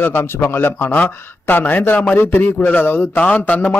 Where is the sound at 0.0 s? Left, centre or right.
Left.